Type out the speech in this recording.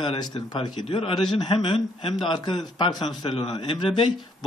Araçlarını park ediyor. Aracın hem ön hem de arka park sensörleri olan Emre Bey.